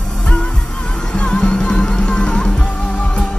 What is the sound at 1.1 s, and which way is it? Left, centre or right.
Music, left.